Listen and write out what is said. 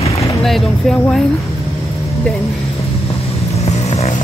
Lie down for a while. Then.